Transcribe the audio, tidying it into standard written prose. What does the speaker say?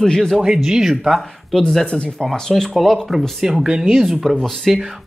Os dias eu redijo, tá? Todas essas informações, coloco para você, organizo para você.